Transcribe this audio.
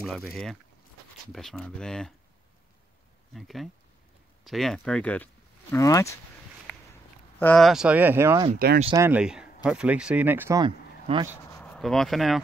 Over here, the best one over there. Okay, so yeah, very good. All right. So yeah, here I am, Darren Stanley. Hopefully, see you next time. All right, bye bye for now.